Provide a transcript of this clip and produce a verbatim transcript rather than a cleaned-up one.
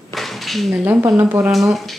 என்னெல்லாம் பண்ண போகிறானோ.